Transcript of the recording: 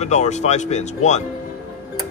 $5 spins. 1.